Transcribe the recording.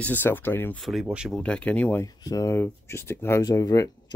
It's a self-draining, fully washable deck anyway, so just stick the hose over it.